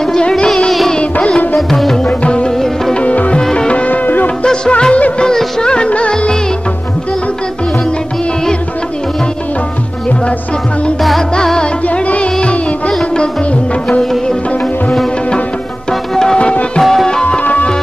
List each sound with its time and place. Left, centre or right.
0.0 s music: centre
0.5 s music: centre
2.2 s music: left
3.8 s music: left
4.4 s music: left
11.0 s music: centre
11.9 s music: left
15.9 s music: centre
17.1 s music: left
17.4 s music: left